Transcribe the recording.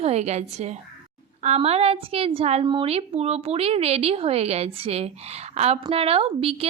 হয়ে গেছে। আমার আজকে ঝালমুড়ি পুরোপুরি রেডি হয়ে গেছে। আপনারাও বিকেল।